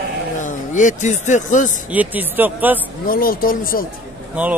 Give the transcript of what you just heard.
709 709 06 66. 0.